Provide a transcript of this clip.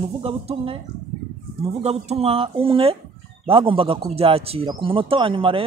Umuvugabutumwa umwe bagombaga kubyakira ku munota wa nyuma rero.